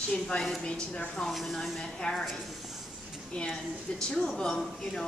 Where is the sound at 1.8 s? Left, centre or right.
Centre.